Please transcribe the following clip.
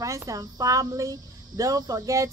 Friends and family, don't forget.